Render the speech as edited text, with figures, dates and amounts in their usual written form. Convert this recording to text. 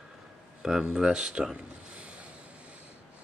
Beim Western.